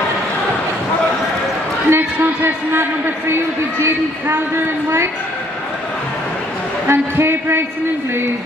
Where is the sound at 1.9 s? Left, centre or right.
Right.